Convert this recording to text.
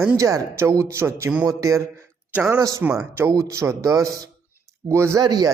Anjar 1474, Chanasma 1410, Gozariya.